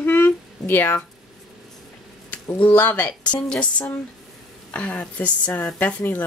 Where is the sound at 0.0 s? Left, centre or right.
Left.